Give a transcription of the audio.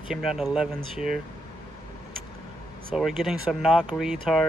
Came down to 11s here. So we're getting some knock retard.